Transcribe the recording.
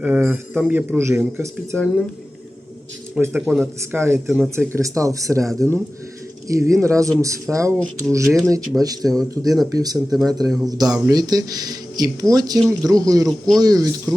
Там є пружинка спеціальна. Ось тако натискаєте на цей кристал всередину, і він разом з ФЕО пружинить, бачите, туди на пів сантиметра його вдавлюєте. І потім другою рукою відкручуєте.